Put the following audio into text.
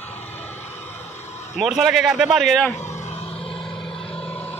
موٹر سائیکل اگے کردے، بھج کے جا۔